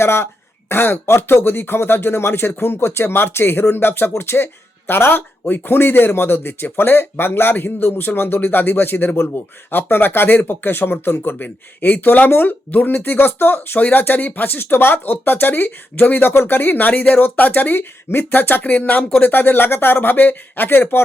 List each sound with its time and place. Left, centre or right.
0.0 s speech: left